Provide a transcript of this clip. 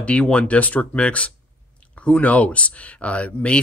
D1 district mix, who knows?